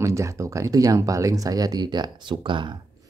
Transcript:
Menjatuhkan itu yang paling saya tidak suka.